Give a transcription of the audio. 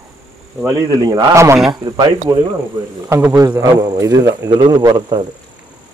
வலியுது இல்லைங்களா? ஆமாங்க. இது பைப் மூலியமா அங்கே போயிருது. அங்கே போயிருது. ஆமாம் ஆமாம், இதுதான் இதுலேருந்து போகிறது தான் அது.